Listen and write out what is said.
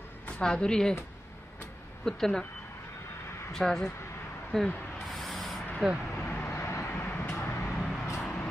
ꯁꯥꯗꯣꯔꯤꯍꯦ ꯀꯨꯠꯇꯅ ꯅꯨꯡꯁꯥꯁꯦ꯫